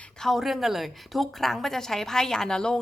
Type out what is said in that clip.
เข้าเรื่องกันเลย ทุกครั้งมันจะใช้ไพ่ยานาโลก